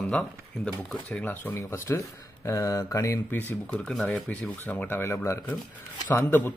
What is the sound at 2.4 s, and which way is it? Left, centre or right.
Mantra, left.